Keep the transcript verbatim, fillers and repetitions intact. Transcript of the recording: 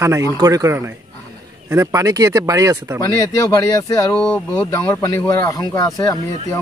নাই, ইনকুৱাৰী কৰা নাই। এনে পানী কি এতিয়া বাঢ়ি আছে? তাৰ পানী এতিয়াও বাঢ়ি আছে আৰু বহুত ডাঙৰ পানী হোৱাৰ আশংকা আছে। আমি এতিয়াও।